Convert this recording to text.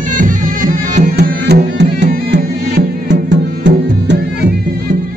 (no speech)